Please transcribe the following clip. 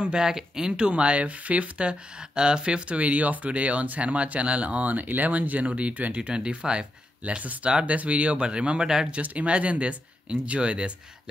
Back into my fifth video of today on Sanma channel on 11 January 2025. Let's start this video, but remember that just imagine this, enjoy this.